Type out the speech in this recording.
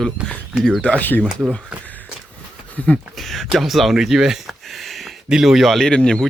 ဗီဒီယိုတအားရှည်မှာစိုးလို့ ကျောင်းဆောင်တွေကြီးပဲ။ဒီလိုရွာလေးတွေမြင်ဖူး။